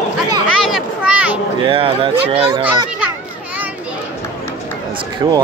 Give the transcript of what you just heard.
And a pride. Yeah, that's right, huh? That's cool.